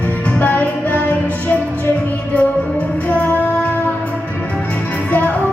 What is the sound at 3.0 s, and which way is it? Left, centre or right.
Female singing, left.